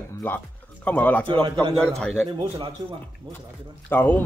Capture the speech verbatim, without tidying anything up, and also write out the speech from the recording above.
唔辣，溝埋個辣椒粒咁一齊食。你唔好食辣椒嘛，唔好食辣椒啦。但係好。